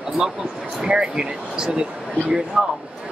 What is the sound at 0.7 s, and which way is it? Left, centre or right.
Speech, centre.